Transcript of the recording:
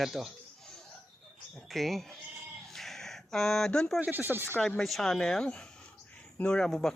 To. Okay. Don't forget to subscribe my channel, Nur Abubakar.